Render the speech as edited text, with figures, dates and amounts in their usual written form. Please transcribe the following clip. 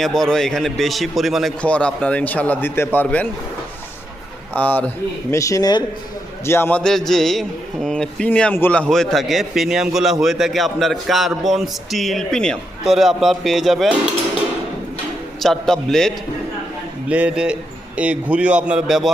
বড়, এখানে বেশি পরিমাণে খড় আপনারা ইনশাল্লাহ দিতে পারবেন। আর মেশিনের যে আমাদের যেই পিনিয়ামগুলা হয়ে থাকে, পিনিয়ামগুলা হয়ে থাকে আপনার carbon still pinion. তোরে আপনার পেয়ে যাবেন চারটা ব্লেড এই ঘুড়িও আপনার ব্যবহার।